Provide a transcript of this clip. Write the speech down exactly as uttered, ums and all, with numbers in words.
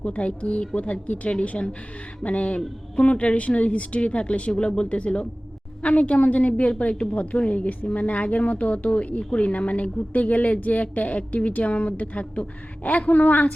কোথায় কি, কোথায় কী ট্র্যাডিশন, মানে কোনো ট্র্যাডিশনাল হিস্ট্রি থাকলে সেগুলো বলতেছিল। আমি কেমন জানি বিয়ের পর একটু ভদ্র হয়ে গেছি, মানে আগের মতো অত ই করি না, মানে ঘুরতে গেলে যে একটা অ্যাক্টিভিটি আমার মধ্যে থাকতো এখনও আছে।